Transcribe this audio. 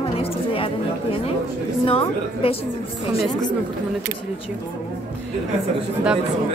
Нещо за ядене и пиене, но беше неуспешен. Ми е скъсано портмонето си личи. Да.